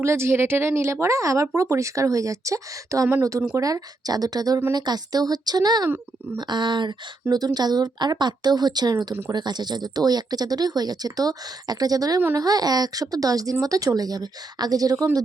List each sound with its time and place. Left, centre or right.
0.0 s speech: right
6.5 s speech: right